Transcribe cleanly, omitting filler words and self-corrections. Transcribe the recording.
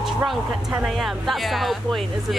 Drunk at 10 a.m. That's the whole point, isn't it?